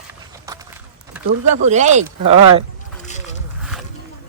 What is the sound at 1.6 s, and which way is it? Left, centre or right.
Speech, centre.